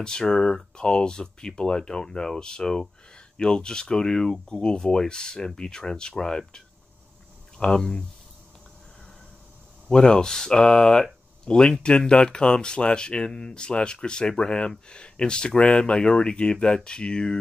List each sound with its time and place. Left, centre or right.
0.0 s speech: centre
9.8 s speech: centre